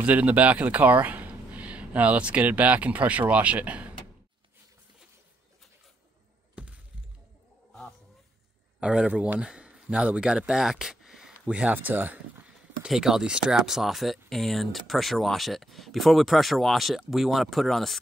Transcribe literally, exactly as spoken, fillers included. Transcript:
It in the back of the car. Now let's get it back and pressure wash it. Awesome. All right, everyone, now that we got it back, we have to take all these straps off it and pressure wash it. Before we pressure wash it, we want to put it on a